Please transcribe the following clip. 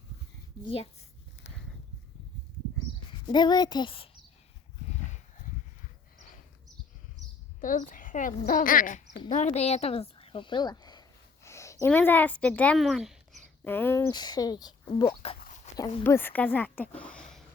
Yes. Дивитись. Тут добре. Добре, я там захопила. І ми зараз підемо на інший бок, як би сказати.